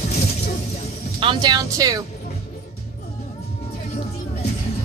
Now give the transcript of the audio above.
I'm down two.